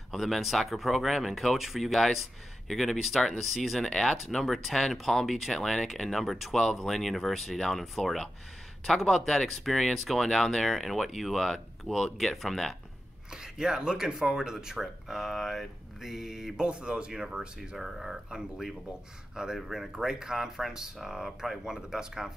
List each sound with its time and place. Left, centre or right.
0.1 s speech: centre
13.3 s speech: centre